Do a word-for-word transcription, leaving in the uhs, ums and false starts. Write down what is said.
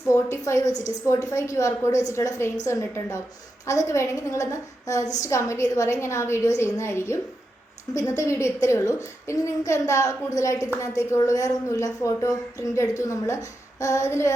Spotify വെച്ചിട്ട് Spotify Q R code വെച്ചിട്ടുള്ള frames കണ്ടിട്ടുണ്ടാവും. അതൊക്കെ വേണമെങ്കിൽ നിങ്ങളൊന്ന് ജസ്റ്റ് കമൻറ്റ് ചെയ്ത് പറയാം, ഞാൻ ആ വീഡിയോ ചെയ്യുന്നതായിരിക്കും. അപ്പോൾ ഇന്നത്തെ വീഡിയോ ഇത്രയേ ഉള്ളൂ. പിന്നെ നിങ്ങൾക്ക് എന്താ കൂടുതലായിട്ട് ഇതിനകത്തേക്കുള്ളൂ, വേറെ ഒന്നുമില്ല. ഫോട്ടോ പ്രിന്റ് എടുത്തു നമ്മൾ ഇതിൽ.